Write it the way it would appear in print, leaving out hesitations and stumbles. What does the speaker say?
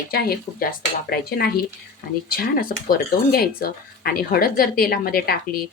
आहे, खूप जास्त वापरायचे नाही. आणि छान असं परतवून घ्यायचं. आणि हळद जर तेलामध्ये टाकली.